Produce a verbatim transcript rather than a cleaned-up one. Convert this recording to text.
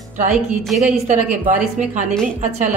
Try कीजिएगा, इस तरह के बारिश में खाने में अच्छा लगता।